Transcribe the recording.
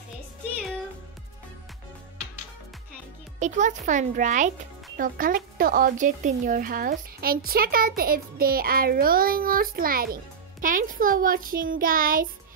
Phase 2. Thank you. It was fun, right? Now collect the object in your house and check out if they are rolling or sliding. Thanks for watching, guys.